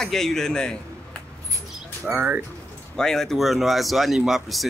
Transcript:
I gave you that name. All right. I ain't let the world know, so I need my percentage.